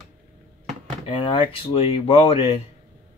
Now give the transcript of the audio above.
And I actually welded.